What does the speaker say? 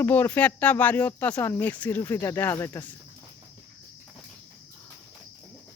Bore ফেটটা বাড়ি হত্তাছে, মেক্সির উফিটা দেখা যাইতাছে।